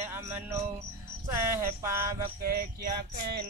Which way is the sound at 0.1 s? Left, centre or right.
Centre.